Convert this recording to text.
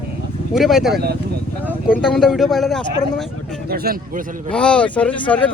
पुरे पाहता काय? कोणता कोणता व्हिडिओ पाहिला ते आजपर्यंत? नाही. दर्शन. हा सर, सर.